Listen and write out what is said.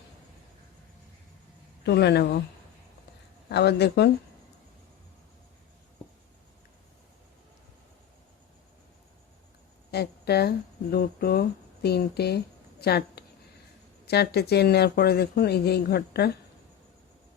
তুলে নেব। আবার দেখুন একটা, দুটো, তিনটে, চারটে, চারটে চেন নেওয়ার পরে দেখুন এই যে এই ঘরটা।